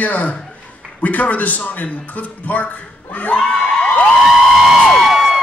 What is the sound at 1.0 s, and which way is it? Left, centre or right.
A man's voice, left.